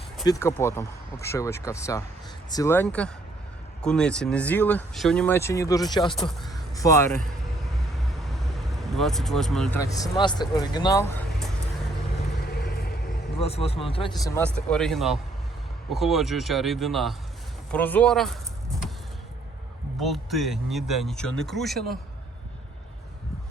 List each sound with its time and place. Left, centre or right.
0.3 s speech: centre
6.4 s a sound: centre
7.9 s speech: centre
12.5 s vehicle: left
13.4 s speech: centre
20.0 s speech: centre